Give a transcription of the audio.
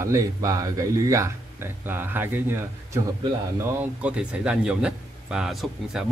Bản lề và gãy lưới gà. Đấy là hai cái trường hợp đó là nó có thể xảy ra nhiều nhất và shop cũng sẽ.